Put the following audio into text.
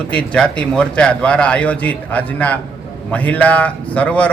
અનુસૂચિત જાતિ મોરચા દ્વારા આયોજિત આજના મહિલા સર્વ